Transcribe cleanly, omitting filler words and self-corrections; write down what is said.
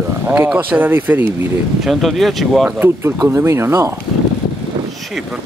A che cosa era riferibile? 110, guarda. A tutto il condominio no. Sì, perché.